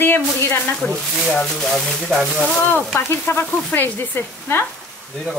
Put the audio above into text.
দিয়ে মুরগি রান্না করি। ও পাখির খাবার খুব ফ্রেশ দিছে না?